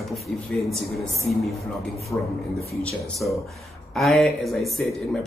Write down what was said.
Of events you're going to see me vlogging from in the future. So as I said in my